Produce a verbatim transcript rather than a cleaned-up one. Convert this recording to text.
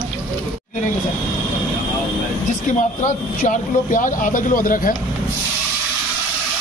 करेंगे सर, जिसकी मात्रा चार किलो प्याज, आधा किलो अदरक है।